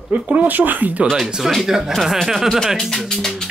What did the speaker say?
これは商品ではないですよね。商品ではない。ないです。